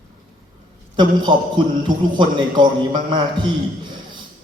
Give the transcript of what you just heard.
แต่ผมขอบคุณทุกๆคนในกองนี้มาก ๆ ที่